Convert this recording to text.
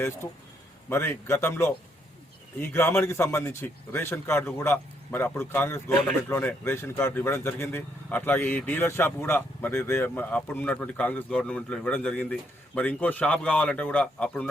చేస్తూ మరి గతంలో ఈ గ్రామానికి సంబంధించి రేషన్ కార్డు కూడా మరి అప్పుడు కాంగ్రెస్ గవర్నమెంట్లోనే రేషన్ కార్డు ఇవ్వడం జరిగింది. అట్లాగే ఈ డీలర్ షాప్ కూడా మరి అప్పుడు ఉన్నటువంటి కాంగ్రెస్ గవర్నమెంట్లో ఇవ్వడం జరిగింది. మరి ఇంకో షాప్ కావాలంటే కూడా అప్పుడు.